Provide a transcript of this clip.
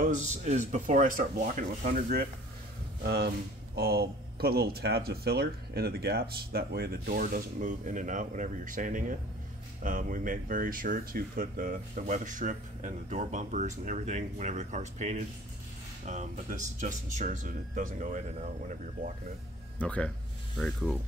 Those is before I start blocking it with Huntergrip. I'll put little tabs of filler into the gaps. That way the door doesn't move in and out whenever you're sanding it. We make very sure to put the weather strip and the door bumpers and everything whenever the car's painted. But this just ensures that it doesn't go in and out whenever you're blocking it. Okay, very cool.